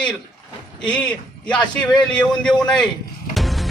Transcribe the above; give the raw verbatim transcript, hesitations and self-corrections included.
ही ही अशी वेळ येऊन देऊ नये.